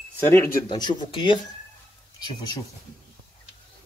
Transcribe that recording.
سريع جدا. شوفوا كيف، شوفوا شوفوا.